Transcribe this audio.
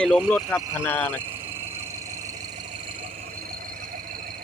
ล้มรถครับ คะนานะ